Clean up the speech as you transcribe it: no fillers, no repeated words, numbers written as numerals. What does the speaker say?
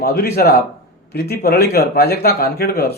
Madhuri Saraf, Preeti Parlikar, Prajakta Kankhedkar.